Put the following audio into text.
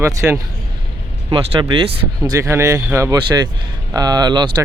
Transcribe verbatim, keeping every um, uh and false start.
পাচ্ছেন master bridge, যেখানে বসে লঞ্চটা।